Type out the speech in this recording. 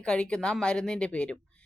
കഴിക്കുന്ന മരുന്നിന്റെ പേരും.